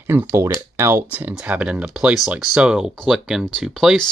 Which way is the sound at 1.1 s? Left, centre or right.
Right.